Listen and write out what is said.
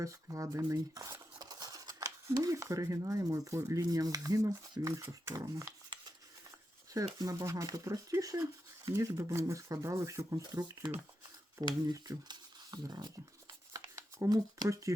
Складений. Ми їх перегинаємо по лініям згину в іншу сторону. Це набагато простіше, ніж би ми складали всю конструкцію повністю зразу. Кому простіше.